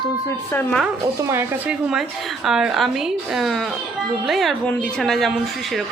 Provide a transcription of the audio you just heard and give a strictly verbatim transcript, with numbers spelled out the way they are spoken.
Sweets আর মা, ও তো মায়ের কাছেই ঘুমায়, আর আমি বুবলাই আর বোন বিছানায় যেমন শুই সেরকম।